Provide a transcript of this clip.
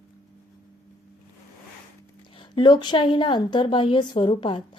लोकशाहीला अंतर्बाह्य स्वरूपात.